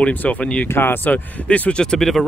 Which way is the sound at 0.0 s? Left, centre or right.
Left.